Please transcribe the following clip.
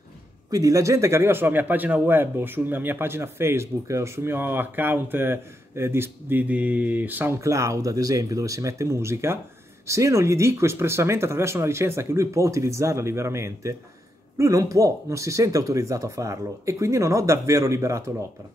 Quindi la gente che arriva sulla mia pagina web o sulla mia pagina Facebook o sul mio account di SoundCloud, ad esempio, dove si mette musica, se io non gli dico espressamente attraverso una licenza che lui può utilizzarla liberamente, lui non può, non si sente autorizzato a farlo e quindi non ho davvero liberato l'opera.